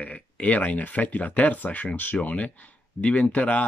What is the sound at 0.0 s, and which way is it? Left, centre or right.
Speech, left.